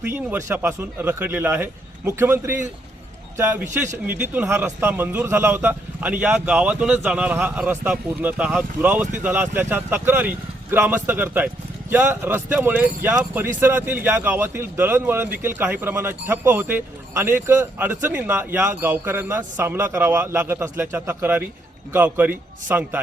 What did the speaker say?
3 वर्षापासून रखडलेला आहे. मुख्यमंत्रीच्या विशेष निधीतून हा रस्ता मंजूर झाला होता आणि या गावातूनच जाणारा हा रस्ता पूर्णतः दुरावस्थित झाला असल्याच्या तक्रारी ग्रामस्थ करतायत. या रस्त्यामुळे या परिसरातील, या गावातील दळणवळण देखील काही प्रमाणात ठप्प होते. अनेक अडचणींना या गावकऱ्यांना सामना करावा लागत असल्याच्या तक्रारी गावकरी सांगतायत.